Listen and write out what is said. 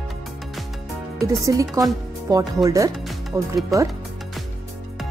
இது silicon pot holder ஒரு gripper.